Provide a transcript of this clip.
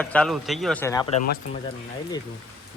ચાલુ થઈ ગયો છે ને આપણે મસ્ત મજાનું નાહી લીધું.